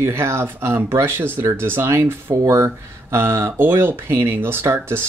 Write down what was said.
You have brushes that are designed for oil painting, they'll start to